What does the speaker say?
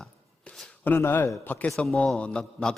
어느 날 밖에서 뭐